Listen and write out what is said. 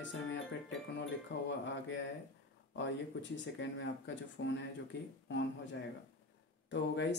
ऐसे में यहाँ पे टेक्नो लिखा हुआ आ गया है और ये कुछ ही सेकेंड में आपका जो फ़ोन है जो कि ऑन हो जाएगा। तो गाइस।